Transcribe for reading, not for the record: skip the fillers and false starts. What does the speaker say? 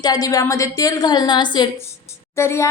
त्या दिव्यामध्ये तेल घालणं असेल, तर या.